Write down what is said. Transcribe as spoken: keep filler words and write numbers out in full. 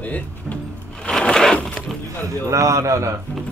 No, no, no.